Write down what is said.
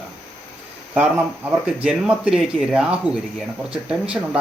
കാരണം അവർക്ക് ജന്മത്തിലേക്ക് രാഹു വരികയാണ്. കുറച്ച് ടെൻഷൻ.